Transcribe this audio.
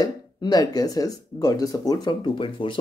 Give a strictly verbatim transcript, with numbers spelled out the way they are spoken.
NatGas has got the support from two point four. So